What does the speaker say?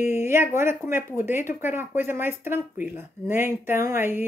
E agora, como é por dentro, eu quero uma coisa mais tranquila, né? Então, aí